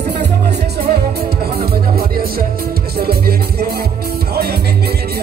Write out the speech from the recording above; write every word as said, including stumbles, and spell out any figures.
Ɛhɔ na m'agyapadeɛ hyɛ, ɛhyɛ baabi a ɛte hɔ no, ɛhɔ yɛ me me.